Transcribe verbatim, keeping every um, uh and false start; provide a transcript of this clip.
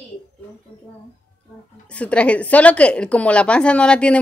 Su traje, solo que como la panza no la tiene.